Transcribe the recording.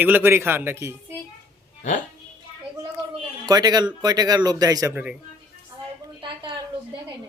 এগুলো করে খান নাকি? হ্যাঁ। এগুলো করবো কেন? কয় টাকার লোভ দেখাইছে আপনারে? আমার কোনো টাকার লোভ দেখাই।